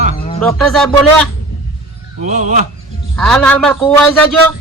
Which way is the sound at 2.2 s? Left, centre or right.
Centre.